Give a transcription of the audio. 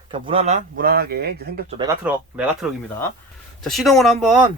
그냥 무난하게 이제 생겼죠. 메가트럭입니다. 자, 시동을 한번.